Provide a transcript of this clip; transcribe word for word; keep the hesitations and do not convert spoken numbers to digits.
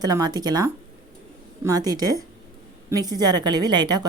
மாற்றிக்கலாம். மாற்றிட்டு மிக்சி ஜாரை கழுவி லைட்டாக.